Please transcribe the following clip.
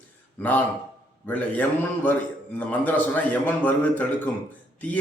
நான் யமன் இந்த மந்திரம் சொன்னால் யமன் வருவதை தடுக்கும், தீய.